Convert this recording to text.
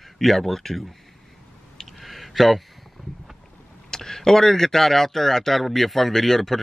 You have work to do. So, I wanted to get that out there. I thought it would be a fun video to put